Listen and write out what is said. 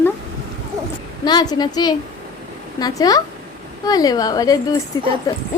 না নাচ নাচি নাচো। ওলে বাবা রে, দুষ্টিটা তো।